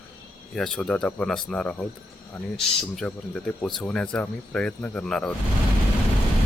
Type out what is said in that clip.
या शोधात आपण असणार आहोत आणि तुमच्यापर्यंत ते पोचवण्याचा आम्ही प्रयत्न करणार आहोत.